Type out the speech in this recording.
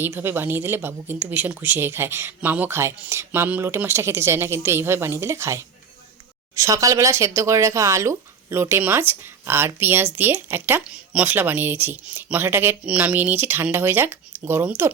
এইভাবে বানিয়ে দিলে বাবু কিন্তু ভীষণ খুশি হয়ে খায়, মামও খায়। মাম লোটে মাছটা খেতে চায় না, কিন্তু এইভাবে বানিয়ে দিলে খায়। সকালবেলা সেদ্ধ করে রাখা আলু, লোটে মাছ আর পেঁয়াজ দিয়ে একটা মশলা বানিয়ে নিয়েছি। মশলাটাকে নামিয়ে নিয়েছি, ঠান্ডা হয়ে যাক, গরম তো।